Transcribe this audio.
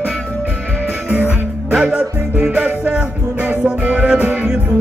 Nada tem que dar certo, nosso amor é bonito.